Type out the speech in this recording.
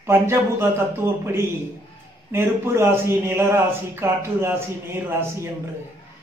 பஞ்சபூத தத்துவப்படி நெருப்பு ராசி, நிலராசி, காற்று ராசி, நீர் ராசி என்று.